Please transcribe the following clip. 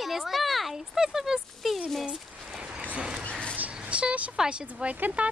Stai, stai să vorbesc cu tine. Și ce faceți voi? Cântați?